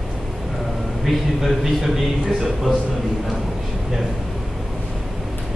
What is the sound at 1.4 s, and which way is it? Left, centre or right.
Speech, centre.